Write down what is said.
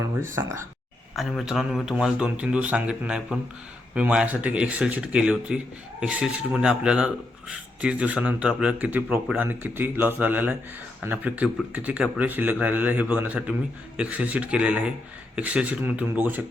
कमेंटमध्ये सांगा. आणि मित्रांनो, मी तुम्हाला 2-3 दिवस सांगितलं नाही, पण मी माझ्यासाठी एक एक्सेल शीट केली होती. एक्सेल शीटमध्ये आपल्याला 30 दिवसानंतर आपल्याला किती प्रॉफिट आणि किती लॉस झालेला आहे आणि आपले किती कॅपिटल शिल्लक राहिलेलं आहे, हे बघण्यासाठी मी एक्सेल शीट केलेलं आहे. एक्सेल शीटमध्ये तुम्ही बघू शकता.